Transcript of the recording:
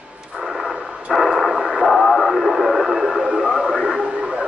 Ah, sì.